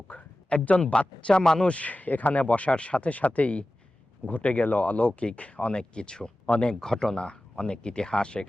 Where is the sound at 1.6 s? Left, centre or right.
Left.